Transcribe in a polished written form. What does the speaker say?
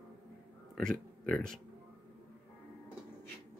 Where's it? There it is.